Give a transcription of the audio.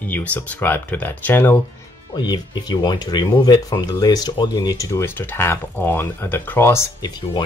you subscribe to that channel. If you want to remove it from the list, all you need to do is to tap on the cross. If you want